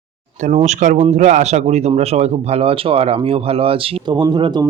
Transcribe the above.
তো নমস্কার বন্ধুরা, আশা করি তোমরা সবাই খুব ভালো আছো আর আমিও ভালো আছি। তো বন্ধুরা, তোমরা